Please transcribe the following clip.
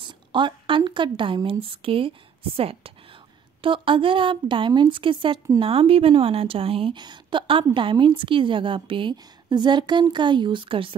और uncut diamonds के set. तो अगर आप डायमंड्स के सेट ना भी बनवाना चाहें तो आप डायमंड्स की जगह पे जरकन का यूज़ कर सकते।